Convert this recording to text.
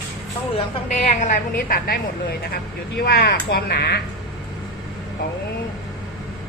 ทองเหลืองทองแดงอะไรพวกนี้ตัดได้หมดเลยนะครับ อยู่ที่ว่าความหนา ของ